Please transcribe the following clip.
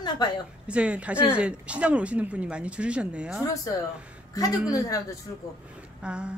봐요. 이제 다시 응. 이제 시장을 오시는 분이 많이 줄으셨네요. 줄었어요. 카드 끄는 사람도 줄고. 아.